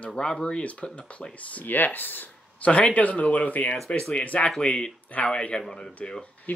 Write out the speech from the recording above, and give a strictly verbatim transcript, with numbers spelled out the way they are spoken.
The robbery is put into place. Yes. So Hank goes into the window with the ants, basically exactly how Egghead wanted him to. He